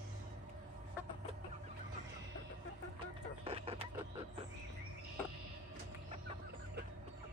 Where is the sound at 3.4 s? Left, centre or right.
Centre.